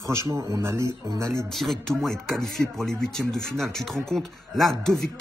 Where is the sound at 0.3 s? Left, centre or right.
Right.